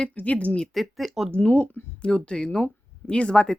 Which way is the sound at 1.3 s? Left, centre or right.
Left.